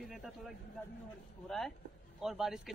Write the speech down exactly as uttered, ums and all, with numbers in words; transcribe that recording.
रेता थोड़ा गीला भी हो रहा है और बारिश के।